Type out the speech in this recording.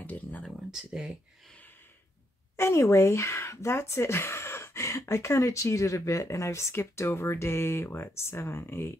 I did another one today. Anyway, that's it. I kind of cheated a bit and I've skipped over day, what, 7, 8,